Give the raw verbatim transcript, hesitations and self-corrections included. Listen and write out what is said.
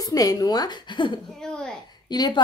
سنانو. Ouais. Il est pas.